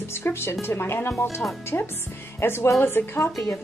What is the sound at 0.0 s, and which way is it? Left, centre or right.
Speech, left.